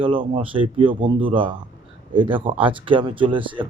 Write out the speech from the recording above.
গেল আমার সেই প্রিয় বন্ধুরা। এই দেখো, আজকে আমি চলে এসেছি।